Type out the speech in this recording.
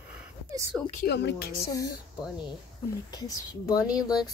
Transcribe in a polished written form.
It's so cute. I'm gonna kiss him. Bunny. I'm gonna kiss Bunny looks.